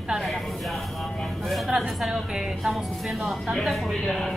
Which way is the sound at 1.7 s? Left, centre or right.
Centre.